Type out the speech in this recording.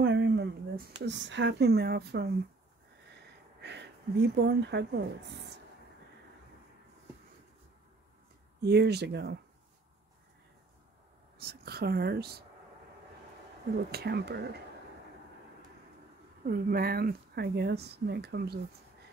I remember this. This is Happy Mail from Reborn Huggles. Years ago. It's cars. Little camper. Or van, I guess. And it comes with